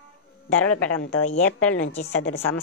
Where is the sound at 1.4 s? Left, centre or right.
Centre.